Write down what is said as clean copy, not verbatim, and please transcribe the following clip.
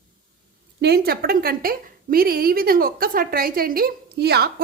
నేను చెప్పడం కంటే మీరు ఈ విధంగా ఒక్కసారి ట్రై చేయండి. ఈ ఆకుకూర.